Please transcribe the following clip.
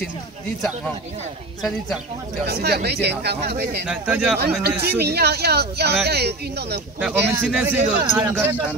请里长哦，蔡里长表示一下意见啊。来，大家我们居民要有运动的。来，我们今天是一个公开。